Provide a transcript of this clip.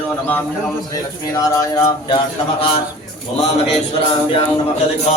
నమామ్యహం శ్రీ లక్ష్మీనారాయణాభ్యాం నమః. ఉమామహేశ్వరాభ్యాం నమః.